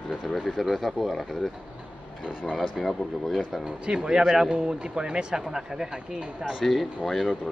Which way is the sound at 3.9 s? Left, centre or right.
Right.